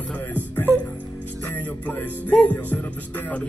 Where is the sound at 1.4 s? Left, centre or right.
Left.